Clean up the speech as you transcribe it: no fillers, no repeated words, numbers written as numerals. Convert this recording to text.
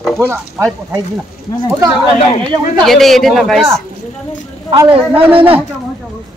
Yate lagai ase. Ale, nai, nai, nai.